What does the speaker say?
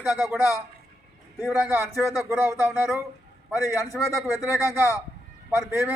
కూడా తీవ్రంగా అణచివేతకు గురవుతా ఉన్నారు. మరి అణచివేతకు వ్యతిరేకంగా మరి మేమే.